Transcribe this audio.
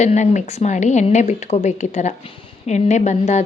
ಚೆನ್ನಾಗಿ ಮಿಕ್ಸ್ ಮಾಡಿ ಎಣ್ಣೆ ಬಿಟ್ಕೋಬೇಕು. ಈ ಥರ ಎಣ್ಣೆ ಬಂದಾದ.